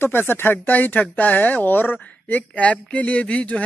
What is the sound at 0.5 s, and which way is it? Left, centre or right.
Speech, left.